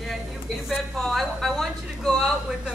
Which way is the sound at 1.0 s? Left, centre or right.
Centre.